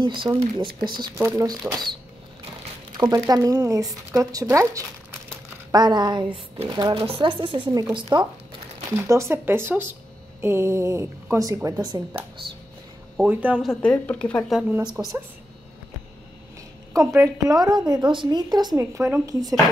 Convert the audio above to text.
Y son 10 pesos por los dos. Compré también Scotch Brite para lavar los trastes. Ese me costó 12 pesos con 50 centavos. Ahorita vamos a tener porque faltan unas cosas. Compré el cloro de 2 litros, me fueron 15 pesos.